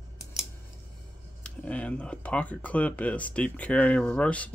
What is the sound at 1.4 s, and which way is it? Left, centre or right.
Speech, centre.